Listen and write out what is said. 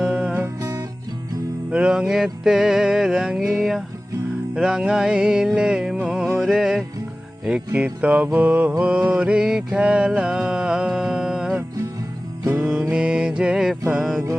রঙেতে রাঙিয়া রাঙাইলে মোরে, একি তব হরি খেলা। তুমি যে ফাগুন।